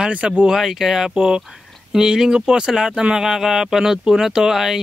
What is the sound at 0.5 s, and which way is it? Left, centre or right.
Speech, centre.